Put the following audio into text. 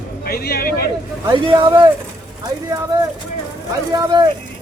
550, 550, 550.